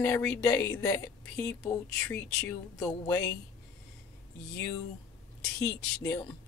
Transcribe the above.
Every day that people treat you the way you teach them.